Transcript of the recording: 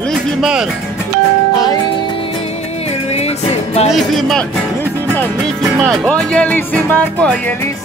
Lizimar. Ay, Luisimar. Lizimar, Lizimar, Lizimar. Oye, Lizimar, oye, Lizimar.